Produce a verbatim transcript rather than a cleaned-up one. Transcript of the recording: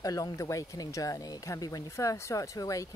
along the awakening journey. It can be when you first start to awaken.